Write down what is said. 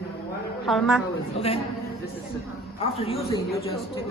好了吗？ Okay. After using, you just take.